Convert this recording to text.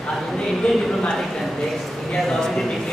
In the Indian diplomatic context, India has already declared.